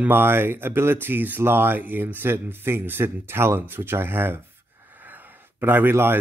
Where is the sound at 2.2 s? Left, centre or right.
Right.